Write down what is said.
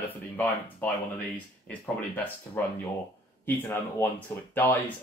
For the environment to buy one of these, it's probably best to run your heating element one till it dies.